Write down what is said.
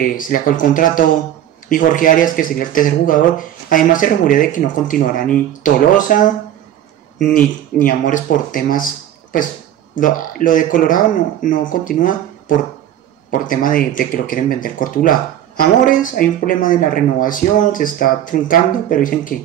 Se le acabó el contrato. Y Jorge Arias, que sería el tercer jugador. Además se rumorea de que no continuará ni Tolosa ni Amores por temas, pues lo de Colorado no continúa por tema de que lo quieren vender Cortuluá. Amores, hay un problema de la renovación, se está truncando, pero dicen que